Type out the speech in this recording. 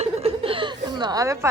No, ale.